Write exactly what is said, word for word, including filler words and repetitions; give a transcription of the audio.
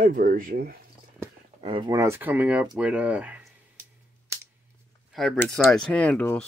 My version of when I was coming up with a hybrid size handles.